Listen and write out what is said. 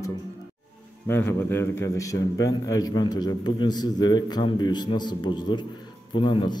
Merhaba değerli kardeşlerim, ben Ercüment Hoca. Bugün sizlere kan büyüsü nasıl bozulur bunu anlatacağım.